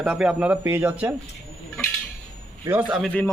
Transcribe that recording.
আপে আপনারা পেয়ে যাচ্ছেন। ভিউয়ার্স, আমি দিন।